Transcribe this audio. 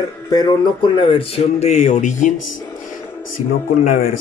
Pero no con la versión de Origins, sino con la versión.